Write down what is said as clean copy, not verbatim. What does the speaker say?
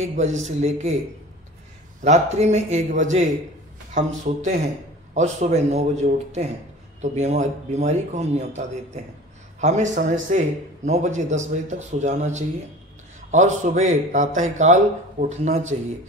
1 बजे से लेके रात्रि में 1 बजे हम सोते हैं और सुबह 9 बजे उठते हैं, तो बीमारी को हम न्योता देते हैं। हमें समय से 9 बजे 10 बजे तक सो जाना चाहिए और सुबह प्रातःकाल उठना चाहिए।